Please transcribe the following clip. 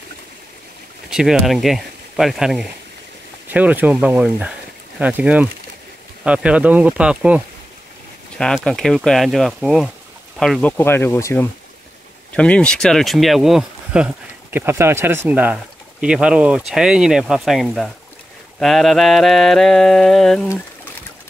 집에 가는 게, 빨리 가는 게 최고로 좋은 방법입니다. 자, 지금 배가 너무 고파갖고 잠깐 개울가에 앉아갖고 밥을 먹고 가려고 지금 점심 식사를 준비하고 이렇게 밥상을 차렸습니다. 이게 바로 자연인의 밥상입니다. 따라라라란.